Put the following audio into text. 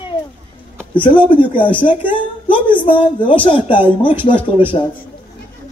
זה לא בדיוק היה שקר, לא מזמן, זה לא שעתיים, רק 3/4 שעה.